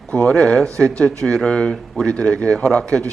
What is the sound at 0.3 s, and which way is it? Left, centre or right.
A man's voice, centre.